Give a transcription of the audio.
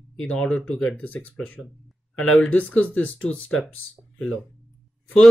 in order to get this expression. And I will discuss these two steps below. First,